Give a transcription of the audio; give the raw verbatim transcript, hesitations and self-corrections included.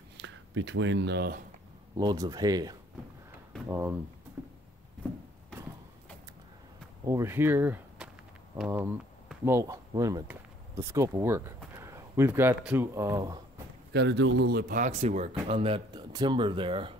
between uh, loads of hay. Um, over here, um, well, wait a minute, the scope of work. We've got to, uh, got to do a little epoxy work on that timber there.